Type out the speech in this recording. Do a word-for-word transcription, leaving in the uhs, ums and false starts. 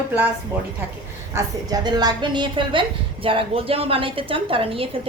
Plus body থাকে আছে। যাদের লাগবে নিয়ে ফেলবেন, যারা গোল জামা বানাইতে চান তারা নিয়ে ফেলতে।